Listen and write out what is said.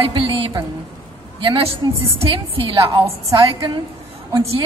Beleben. Wir möchten Systemfehler aufzeigen und